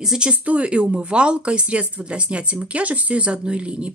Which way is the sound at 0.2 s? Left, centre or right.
Right.